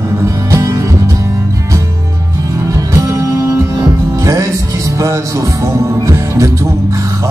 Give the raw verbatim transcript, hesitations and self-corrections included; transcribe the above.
Qu'est-ce qui se passe au fond de ton crâne?